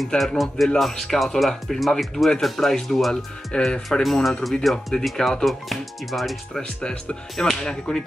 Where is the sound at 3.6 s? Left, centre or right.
Centre.